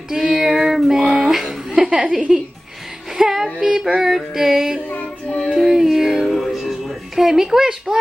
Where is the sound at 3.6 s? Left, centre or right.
Centre.